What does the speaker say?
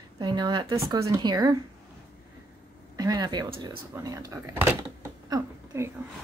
I know that this goes in here. I might not be able to do this with one hand. Okay. Oh, there you go.